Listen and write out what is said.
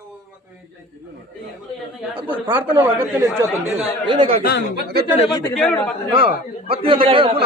ಅದು ಪ್ರಾರ್ಥನೆ ಅಗತ್ಯ ಹೆಚ್ಚಾತಂದು ಏನಾಗಿ. ಹಾ, ಮತ್ತೆ.